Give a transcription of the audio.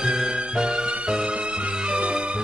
(no speech)